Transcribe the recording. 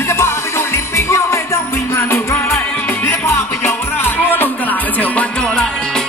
จะพาไปดูลิปปิ้ง ก็ไม่ต้องบินมาดูก็ได้ เดี๋ยวจะพาไปเยาวราช ก็ลงตลาดแถวบ้านก็ได้